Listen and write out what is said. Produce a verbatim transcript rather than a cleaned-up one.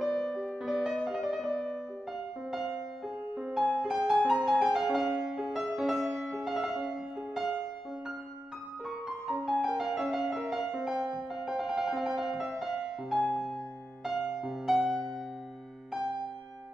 (no speech)